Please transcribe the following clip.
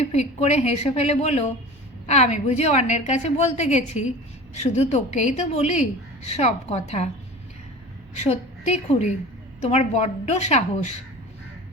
ফিক করে হেসে ফেলে বলল, আমি বুঝি অন্যের কাছে বলতে গেছি, শুধু তোকেই তো বলি সব কথা। সত্যি খুড়ি, তোমার বড্ড সাহস।